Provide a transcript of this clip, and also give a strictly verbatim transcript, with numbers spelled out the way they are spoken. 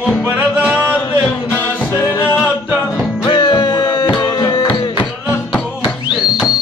Para darle una serenata, las luces.